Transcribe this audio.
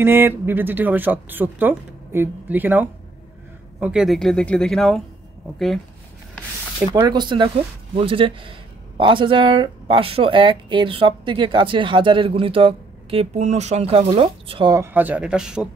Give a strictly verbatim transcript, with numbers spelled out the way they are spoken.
তিনের বিবৃতিটি হবে সত্য, এই লিখে নাও। ওকে, দেখলে দেখলে দেখে নাও। ওকে, এরপরের কোশ্চেন দেখো, বলছে যে পাঁচ হাজার পাঁচশো এক এর সব থেকে কাছে হাজারের গুণিতককে পূর্ণ সংখ্যা হলো ছ হাজার, এটা সত্য।